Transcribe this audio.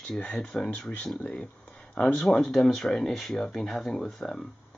H2 headphones recently, and I just wanted to demonstrate an issue I've been having with them.